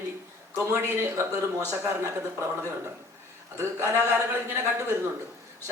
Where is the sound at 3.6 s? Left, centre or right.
Right.